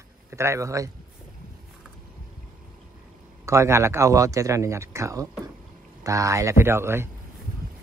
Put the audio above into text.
เป็นตาได้บ่เฮ้ย คอยงัดแล้วก็เอาหัวใจตัวนั้นยัดเข้า ตายแล้วพี่น้องเอ้ย